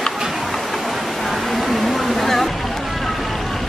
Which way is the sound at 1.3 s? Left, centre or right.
Centre.